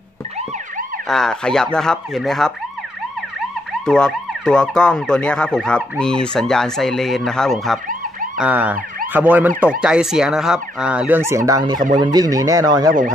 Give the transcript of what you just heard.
ขยับนะครับเห็นไหมครับ ตัวกล้องตัวนี้ครับผมครับมีสัญญาณไซเรนนะครับผมครับ ขโมยมันตกใจเสียงนะครับเรื่องเสียงดังนี่ขโมยมันวิ่งหนีแน่นอนครับผม